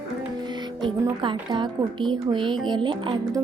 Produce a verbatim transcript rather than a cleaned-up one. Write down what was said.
এগুলো কাটা কুটি হয়ে গেলে একদম।